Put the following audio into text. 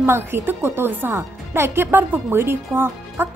Mang khí tức của tôn giả, đại kiếp bát vực mới đi qua, các.